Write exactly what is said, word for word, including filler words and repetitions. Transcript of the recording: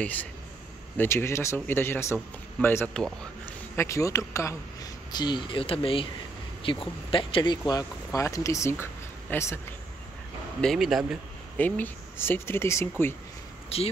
Da antiga geração e da geração mais atual. Aqui outro carro que eu também, que compete ali com a, com a A trinta e cinco, essa B M W M cento e trinta e cinco i, que